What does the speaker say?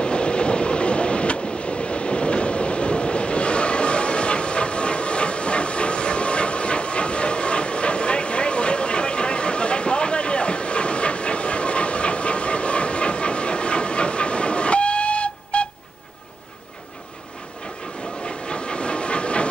Correct, we'll be able to find out if there's a big bird in there.